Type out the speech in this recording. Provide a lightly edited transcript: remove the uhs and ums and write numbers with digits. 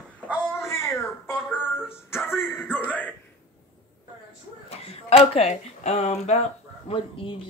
I'm here, fuckers! Jeffy, you're late! Okay, about what you